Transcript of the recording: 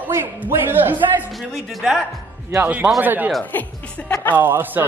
Wait, you guys really did that? Yeah, it was Mama's idea. Oh, I was so